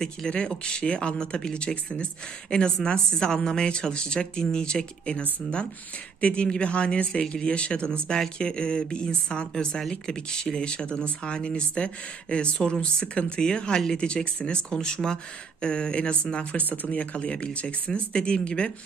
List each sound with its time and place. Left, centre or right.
0.3 s speech: centre
6.2 s speech: left